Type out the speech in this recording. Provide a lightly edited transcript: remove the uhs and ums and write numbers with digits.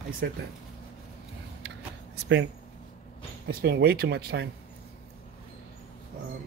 I said that. I spent way too much time.